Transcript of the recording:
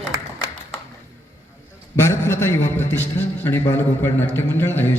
भारत माता युवा प्रतिष्ठान आणि बालगोपाळ नाट्य मंडळ आयोजित.